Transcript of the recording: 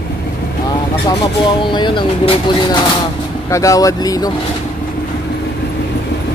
Kasama po ako ngayon ng grupo ni na Kagawad Lino.